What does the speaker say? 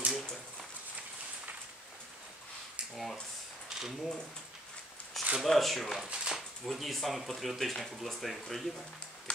От. Тому шкода, що в одній з самих патріотичних областей України.